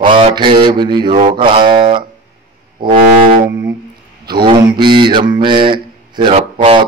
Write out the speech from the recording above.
పాఠే వినియోగః. ఓం ధూం బీజం మే శిరః.